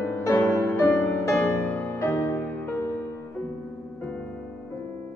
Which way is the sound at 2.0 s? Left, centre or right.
Left.